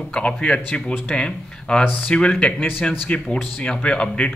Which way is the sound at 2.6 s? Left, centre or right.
Left.